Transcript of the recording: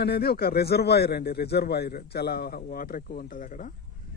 అనేది ఒక రిజర్వాయర్ అండి, రిజర్వాయర్ చాలా వాటర్ ఎక్కువ ఉంటుంది అక్కడ.